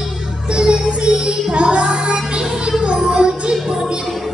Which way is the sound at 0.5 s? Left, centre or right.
Right.